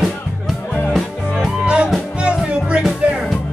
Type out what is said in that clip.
Uncle Fuzzy will bring it down.